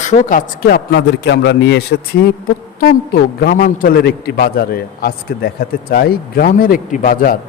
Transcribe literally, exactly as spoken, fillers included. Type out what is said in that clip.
দর্শক, আজকে আপনাদেরকে আমরা নিয়ে এসেছি প্রত্যন্ত গ্রামাঞ্চলের একটি বাজারে। আজকে দেখাতে চাই গ্রামের একটি বাজার।